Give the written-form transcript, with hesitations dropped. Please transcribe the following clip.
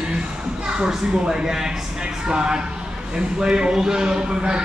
For single leg X, X guard, and play all the open guard.